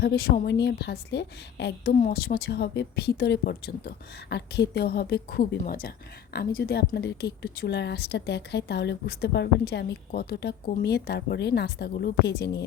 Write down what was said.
এভাবে সময় নিয়ে ভাজলে একদম মচমচে হবে ভিতরে পর্যন্ত, আর খেতেও হবে খুবই মজা। আমি যদি আপনাদেরকে একটু চুলার আঁচটা দেখাই তাহলে বুঝতে পারবেন যে আমি কতটা কমিয়ে তারপরে নাস্তাগুলো ভেজে নিয়ে।